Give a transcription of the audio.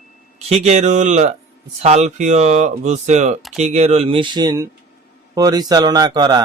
খিগেরুল সালফিও বুসেও, খিগেরুল machine পরিচালনা করা।